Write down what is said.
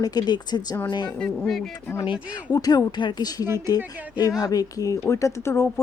অনেকে দেখছে যে মানে মানে উঠে উঠে আর কি সিঁড়িতে এইভাবে কি ওইটাতে তো রোপ।